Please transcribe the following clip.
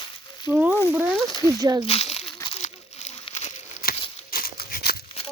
Oğlum buraya nasıl gireceğiz biz?